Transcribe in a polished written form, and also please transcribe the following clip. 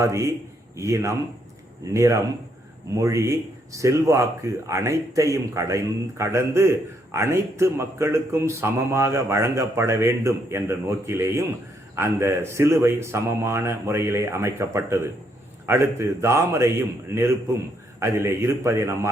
ஜாதி, இனம், நிறம், மொழி, செல்வாக்கு அனைத்தையும் கடந்து அனைத்து மக்களுக்கும் சமமாக வழங்கப்பட வேண்டும் என்ற நோக்கிலேயும் அந்த சிலுவை சமமான முறையிலே அமைக்கப்பட்டது. அடுத்து தாமரையும் நெருப்பும் அதிலே இருப்பதை நம்மால்